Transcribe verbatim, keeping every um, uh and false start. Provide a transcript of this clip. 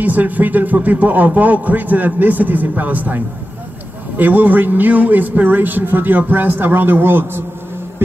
Peace and freedom for people of all creeds and ethnicities in Palestine. It will renew inspiration for the oppressed around the world.